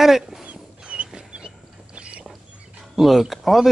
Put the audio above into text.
At it. Look, all